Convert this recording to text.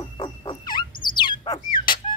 (no speech)